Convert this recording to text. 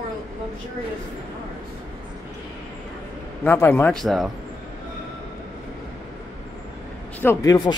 More luxurious than ours. Not by much, though. Still beautiful.